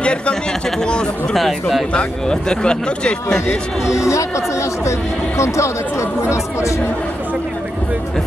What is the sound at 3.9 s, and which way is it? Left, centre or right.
Speech, left.